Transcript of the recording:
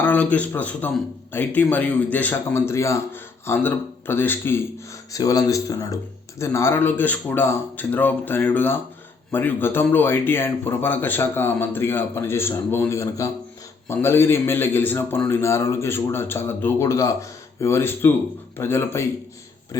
నారా లోకేష్ ప్రస్తుతం IT మరియు విద్యాశాఖ మంత్రిగా ఆంధ్రప్రదేశ్కి సేవలందిస్తున్నాడు. అయితే నారా లోకేష్ కూడా చంద్రబాబు తనయుడుగా మరియు గతంలో IT and పురపాలక శాఖ మంత్రిగా పనిచేసిన అనుభవం ఉంది కనుక మంగళగిరి ఎమ్మెల్యే గెలిచినప్పటి నుండి నారా లోకేష్ కూడా చాలా దూకుడుగా వివరిస్తూ ప్రజలపై.